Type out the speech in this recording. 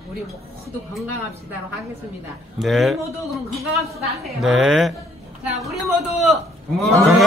우리 모두 건강합시다로 하겠습니다. 네. 우리 모두 그럼 건강합시다 하세요. 네. 자, 우리 모두 건강.